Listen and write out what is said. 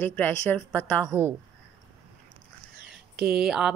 Pressure पता हो कि आप।